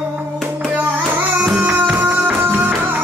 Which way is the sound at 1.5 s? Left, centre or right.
Right.